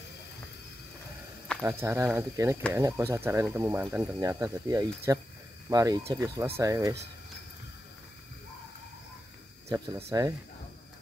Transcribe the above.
Acara nanti kene gak enek, Bos, acara ini temu manten ternyata. Jadi ya ijab, mari ijab ya selesai wis. Ijab selesai.